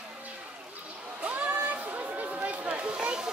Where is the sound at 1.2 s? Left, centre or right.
Right.